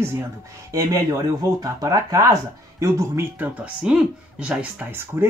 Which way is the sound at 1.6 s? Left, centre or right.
Right.